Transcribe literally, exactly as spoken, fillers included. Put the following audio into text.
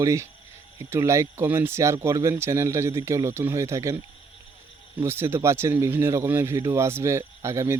করি একটু like, comment, share করবেন চ্যানেলটা যদি কেউ নতুন হয়ে থাকেন। বুঝতে তো পারছেন, বিভিন্ন রকমের ভিডিও আসবে আগামী।